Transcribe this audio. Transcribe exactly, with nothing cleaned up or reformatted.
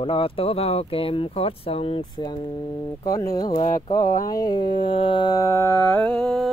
Lo tố bao kèm khót song sương có nửa hòa có ai.